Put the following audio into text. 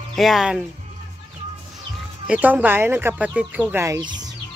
Ayan. Ito ang bahay ng kapatid ko, guys.